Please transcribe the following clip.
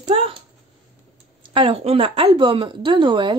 Pas. Alors, on a album de Noël.